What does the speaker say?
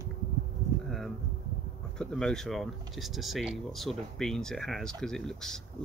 I put the motor on just to see what sort of beans it has, because it looks